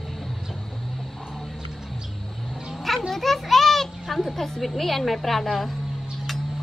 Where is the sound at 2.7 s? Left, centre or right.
Centre.